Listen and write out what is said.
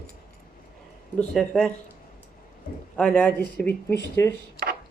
Bu sefer alerjisi bitmiştir.